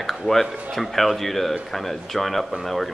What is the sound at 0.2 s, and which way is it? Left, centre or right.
A man's voice, centre.